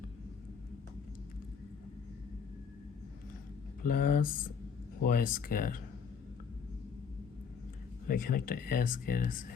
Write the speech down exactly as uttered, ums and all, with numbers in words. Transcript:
Plus Y square, এখানে একটা এ square আছে।